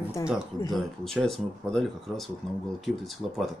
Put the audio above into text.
Вот так вот, да. И получается, мы попадали как раз вот на уголки вот этих лопаток.